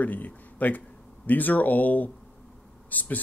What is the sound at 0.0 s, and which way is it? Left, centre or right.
Speech, left.